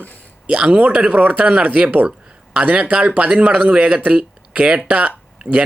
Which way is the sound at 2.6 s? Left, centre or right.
Right.